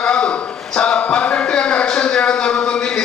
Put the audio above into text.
కాదు, చాలా పర్ఫెక్ట్ గా కరెక్షన్ చేయడం జరుగుతుంది.